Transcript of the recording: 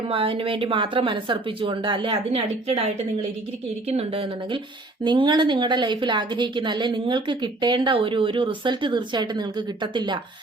വേണ്ടി മാത്രം മനസ്സർപ്പിച്ചുകൊണ്ട് അല്ലെ അതിന് അഡിക്റ്റഡ് ആയിട്ട് നിങ്ങൾ ഇരിക്കുന്നുണ്ട് എന്നുണ്ടെങ്കിൽ നിങ്ങൾ നിങ്ങളുടെ ലൈഫിൽ ആഗ്രഹിക്കുന്ന അല്ലെ നിങ്ങൾക്ക് കിട്ടേണ്ട ഒരു റിസൾട്ട് തീർച്ചയായിട്ടും നിങ്ങൾക്ക് കിട്ടത്തില്ല.